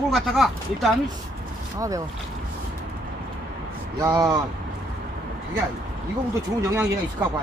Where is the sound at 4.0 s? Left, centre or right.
Centre.